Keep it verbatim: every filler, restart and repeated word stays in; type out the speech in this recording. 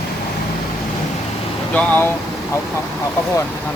จองเอาเอาเอาเอาข้าวโพด